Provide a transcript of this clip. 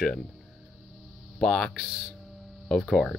Box of cards.